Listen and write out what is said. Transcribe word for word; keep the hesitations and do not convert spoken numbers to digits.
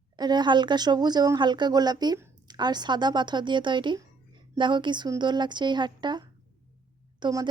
এটা হালকা সবুজ এবং হালকা গোলাপি আর সাদা পাথর দিয়ে তৈরি। দেখো কি সুন্দর লাগছে এই হারটা। তোমাদের।